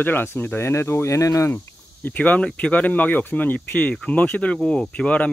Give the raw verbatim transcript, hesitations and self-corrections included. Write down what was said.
그러질 않습니다. 얘네도 얘네는 이 비가, 비가림막이 없으면 잎이 금방 시들고 비바람.